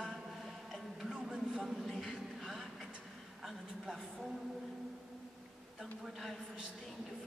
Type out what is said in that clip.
En bloemen van licht haakt aan het plafond, dan wordt haar versteende.